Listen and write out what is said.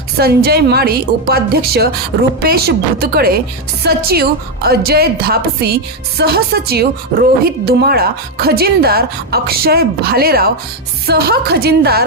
संजय माळी, उपाध्यक्ष रुपेश भुतकडे, सचिव अजय धापसी, सहसचिव रोहित दुमाळा, खजिनदार अक्षय भालेराव, सहखजिनदार.